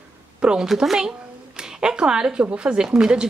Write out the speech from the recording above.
Pronto também. É claro que eu vou fazer comida de